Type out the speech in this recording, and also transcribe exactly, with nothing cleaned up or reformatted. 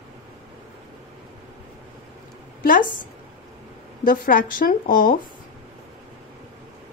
plus the fraction of